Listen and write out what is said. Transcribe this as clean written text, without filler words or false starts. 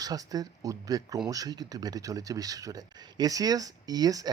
স্বাস্থ্যের উদ্বেগ ক্রমশই কিন্তু বেড়ে চলেছে বিশ্বজুড়ে। ACS ES।